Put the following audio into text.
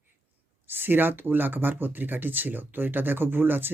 সিরাত উল আখবার পত্রিকাটি ছিল। তো এটা দেখো ভুল আছে।